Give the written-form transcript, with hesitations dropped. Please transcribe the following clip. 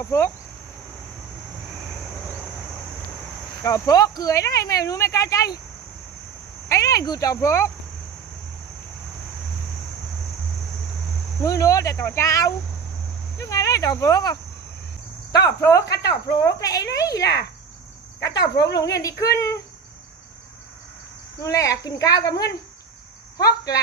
โพรก ต่อโพรกคือไอ้ได้แม่หนูไม่เข้าใจ ไอ้ได้คือต่อโพรก หนูรู้แต่ต่อเจ้า ซึ่งไอ้ได้ต่อโพรกอ่ะ ต่อโพรกก็ต่อโพรกแล้วไอ้ได้ล่ะ ก็ต่อโพรกโรงเรียนที่ขึ้น นู่นแหละกินข้าวกับมึง ฮอก